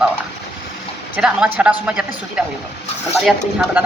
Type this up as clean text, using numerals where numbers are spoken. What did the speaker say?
ᱪᱮᱫᱟᱜ ᱱᱚᱣᱟ ᱪᱷᱟᱰᱟᱣ ᱥᱚᱢᱚᱭ ᱡᱟᱛᱮ ᱥᱩᱵᱤᱫᱷᱟ ᱦᱩᱭᱩᱜᱚᱜ᱾ ᱵᱟᱨᱭᱟ ᱛᱤᱧ ᱦᱟᱛ ᱠᱟᱫᱟ᱾